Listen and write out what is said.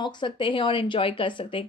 सकते हैं और एंजॉय कर सकते हैं।